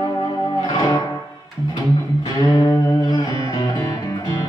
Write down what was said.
(no speech)